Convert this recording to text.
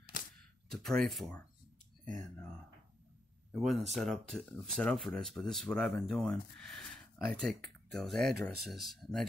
to pray for. And it wasn't set up for this, but this is what I've been doing. I take those addresses and I